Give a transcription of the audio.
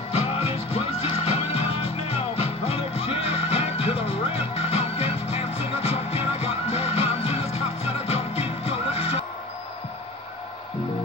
Oh, this place is coming alive now. Oh, they're jam-packed to the ramp. Pumpkin, amps in the trunk, and I got more rhymes than this cops at a Dunkin' Donuts.